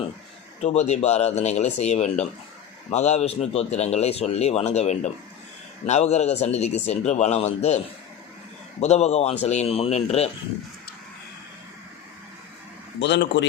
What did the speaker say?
தூபதீப ஆராதனைகளை செய்ய வேண்டும். மகாவிஷ்ணு தோத்திரங்களை சொல்லி வணங்க வேண்டும். நவகிரக சந்நிதிக்கு சென்று வலம் வந்து புத பகவான் சிலையின் முன்னின்று புதனுக்குரிய